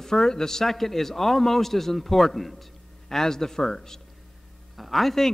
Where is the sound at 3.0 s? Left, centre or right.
Centre.